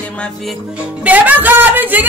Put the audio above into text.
Ma f'i ye. Bɛɛ ko a bɛ jigin.